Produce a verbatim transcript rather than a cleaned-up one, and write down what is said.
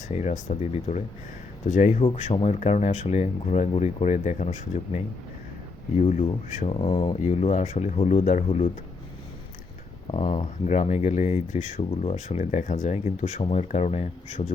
এই রাস্তা দিয়ে ভিতরে। তো যাই হোক, সময়ের কারণে আসলে ঘোরাঘুরি করে দেখানোর সুযোগ নেই। ইউলু ইউলু আসলে হলুদ আর হলুদ। গ্রামে গেলে এই দৃশ্যগুলো আসলে দেখা যায়, কিন্তু সময়ের কারণে সুযোগ।